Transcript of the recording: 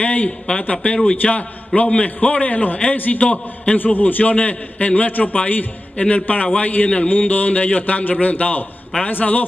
Para Tape Ruvicha, los mejores, los éxitos en sus funciones en nuestro país, en el Paraguay y en el mundo donde ellos están representados. Para esas dos.